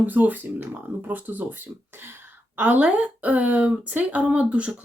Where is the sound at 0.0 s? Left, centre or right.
Right.